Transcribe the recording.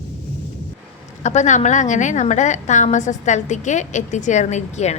അപ്പോൾ നമ്മളങ്ങനെ നമ്മുടെ താമസ സ്ഥലത്തേക്ക് എത്തിച്ചേർന്നിരിക്കുകയാണ്.